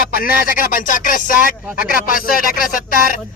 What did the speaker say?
50, 11 55, 11 60, 11 65, 11 70.